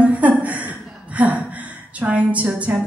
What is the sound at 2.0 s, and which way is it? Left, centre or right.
Speech, right.